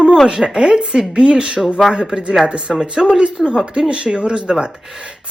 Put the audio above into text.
Може Etsy більше уваги приділяти саме цьому лістингу, активніше його роздавати.